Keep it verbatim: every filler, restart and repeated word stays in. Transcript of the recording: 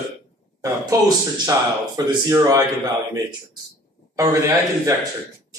uh, poster child for the zero eigenvalue matrix. However, the eigenvector